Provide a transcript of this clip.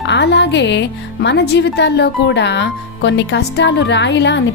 అలాగే మన జీవితాల్లో కూడా కొన్ని కష్టాలు రాయిలా.